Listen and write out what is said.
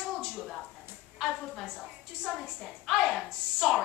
Told you about them. I put myself, to some extent. I am sorry.